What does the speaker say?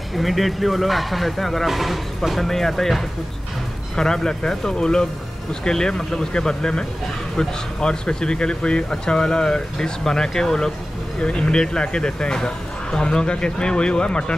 Immediately वो लोग action लेते हैं। अगर आपको कुछ पसंद नहीं आता या फिर कुछ ख़राब लगता है तो वो लोग उसके लिए मतलब उसके बदले में कुछ और स्पेसिफिकली कोई अच्छा वाला डिश बना के वो लोग इमीडिएटली आके देते हैं इधर। तो हम लोगों का केस में वही हुआ, मटन।